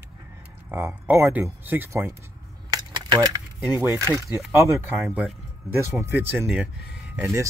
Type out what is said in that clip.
Oh, I do 6 points. But anyway, it takes the other kind, but this one fits in there. And this